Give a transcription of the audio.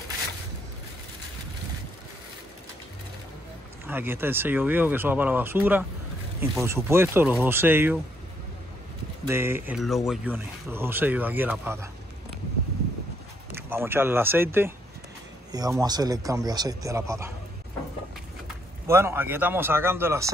Aquí está el sello viejo que eso va para la basura. Y por supuesto los dos sellos del lower unit, los dos sellos de aquí de la pata. Vamos a echarle el aceite y vamos a hacerle el cambio de aceite de la pata. Bueno, aquí estamos sacando el aceite.